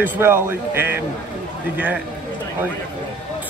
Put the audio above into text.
As well, like you get like.